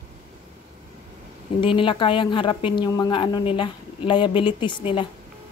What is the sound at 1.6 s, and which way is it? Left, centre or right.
A woman's voice, left.